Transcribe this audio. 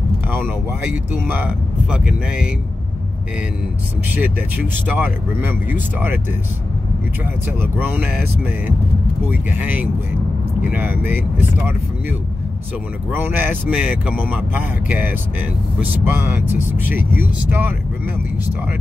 I don't know why you threw my fucking name in some shit that you started. Remember, you started this. You try to tell a grown-ass man who he can hang with. You know what I mean? It started from you. So when a grown-ass man come on my podcast and respond to some shit you started, remember, you started.